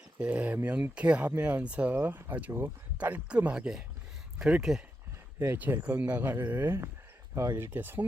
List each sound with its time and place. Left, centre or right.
0.2 s speech: right
1.3 s speech: right
5.8 s speech: right
7.7 s speech: right